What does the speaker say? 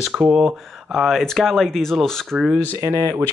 Cool. It's got like these little screws in it, which